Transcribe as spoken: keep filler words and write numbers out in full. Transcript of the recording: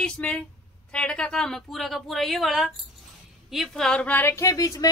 इसमें थ्रेड का काम है पूरा का पूरा। ये वाला ये फ्लावर बना रखे हैं बीच में।